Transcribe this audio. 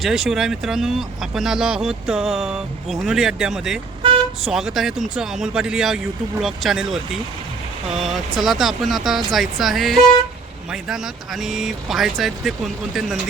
जय शिवराय मित्रांनो, आपण आलो आहोत बोहनोली अड्ड्यामध्ये. स्वागत आहे तुमचं अमोल पाटील या यूट्यूब ब्लॉग चॅनेलवरती. चला तर आपण आता जायचं आहे मैदानात आणि पाहायचं आहे तिथे कोणकोणते नंदी.